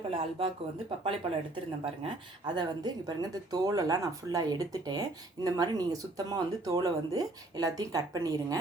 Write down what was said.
பழ அல்வாக்கு வந்து பப்பாளி பழம் எடுத்திருந்தேன் பாருங்கள். அதை வந்து இங்கே பாருங்கள், இந்த தோலெல்லாம் நான் ஃபுல்லாக எடுத்துட்டேன். இந்த மாதிரி நீங்கள் சுத்தமாக வந்து தோலை வந்து எல்லாத்தையும் கட் பண்ணிடுங்க.